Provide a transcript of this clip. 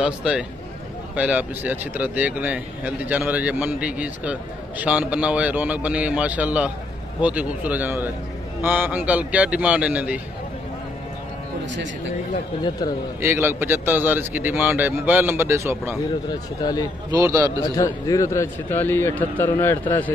रास्ता है, पहले आप इसे अच्छी तरह देख लें। हेल्दी जानवर है ये, मंडी की इसका शान बना हुआ है, रौनक बनी हुई है माशाल्लाह, बहुत ही खूबसूरत जानवर है। हाँ अंकल, क्या डिमांड है इन्हें दी? 1,75,000। 1,75,000 इसकी डिमांड है। मोबाइल नंबर 150 अपना। 0346। जोरदार। 0346 78 59 300।